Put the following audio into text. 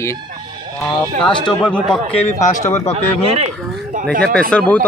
First over ମୁଁ ପକେଇବି, first over ପକେଇବି ମୁଁ। ଦେଖିବା, ପ୍ରେସର ବହୁତ।